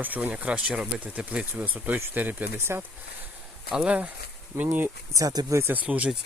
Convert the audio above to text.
Вирощування краще робити теплицю висотою 4,50, але мені ця теплиця служить.